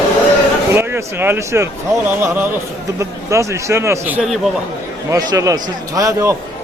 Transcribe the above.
Kolay gelsin, hayırlı işler. Sağ ol, Allah razı olsun. Nasıl işler nasıl? İşler iyi baba. Maşallah siz Çaya devam.